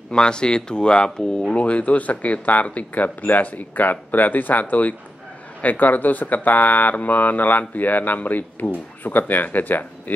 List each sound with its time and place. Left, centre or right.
0.1 s speech: centre
1.6 s speech: left